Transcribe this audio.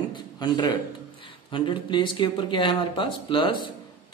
100 place के ऊपर क्या है हमारे पास, प्लस।